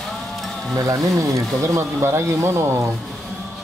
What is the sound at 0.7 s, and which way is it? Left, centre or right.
Speech, right.